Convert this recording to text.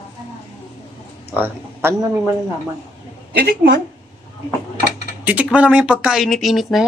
Ah, paano namin malalaman? Titikman. Titikman namin yung pagkainit-init na yan.